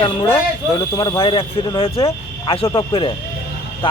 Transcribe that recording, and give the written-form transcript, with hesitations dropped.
মোড়ে, বললো তোমার ভাইয়ের অ্যাক্সিডেন্ট হয়েছে, আসো টপ করে। তা।